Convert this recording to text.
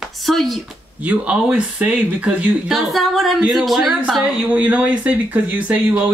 So you... You always say because you That's not what I'm insecure about. You know why you say? Because you say you always.